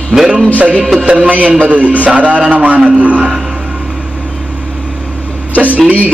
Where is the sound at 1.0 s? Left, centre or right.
Right.